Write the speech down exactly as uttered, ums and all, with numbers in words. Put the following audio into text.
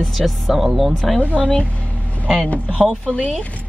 It's just some alone time with mommy, and hopefully.